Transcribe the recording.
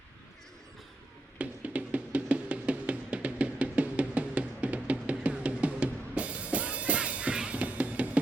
(no speech)